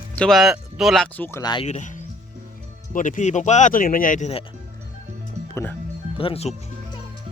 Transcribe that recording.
แต่ว่าตัวลักสุกก็หลายอยู่เด้ บ่ได้พี่บางป้าตัวนี้มันใหญ่แท้ๆ พุ้นน่ะ บ่ทันสุก